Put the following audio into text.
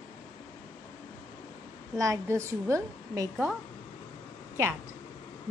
Like this you will make a cat.